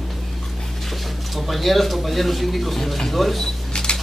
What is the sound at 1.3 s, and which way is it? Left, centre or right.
Speech, centre.